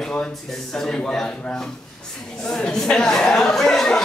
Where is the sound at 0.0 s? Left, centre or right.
Centre.